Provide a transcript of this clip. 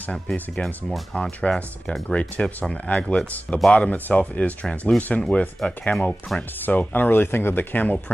Piece, again, some more contrast. Got gray tips on the aglets. The bottom itself is translucent with a camo print. So I don't really think that the camo print